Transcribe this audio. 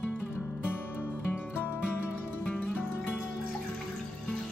(no speech)